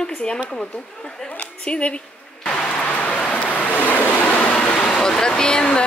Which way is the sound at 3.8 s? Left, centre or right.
Left.